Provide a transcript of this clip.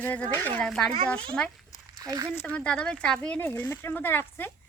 হয়ে যাবে এরা বাড়ি যাওয়ার সময়। এইখানে তোমার দাদাভাই চাবি এনে হেলমেটের মধ্যে রাখছে।